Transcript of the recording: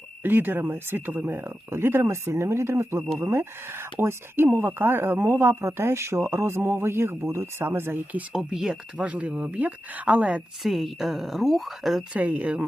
Лідерами, світовими лідерами, сильними лідерами, впливовими. Ось і мова про те, що розмови їх будуть саме за якийсь об'єкт, важливий об'єкт, але цей рух, цей